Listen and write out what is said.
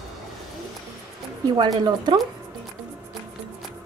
Igual el otro.